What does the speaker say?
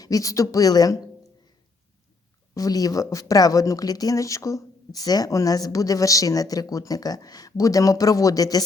Відступили вліво, вправо одну клітиночку, це у нас буде вершина трикутника. Будемо проводити.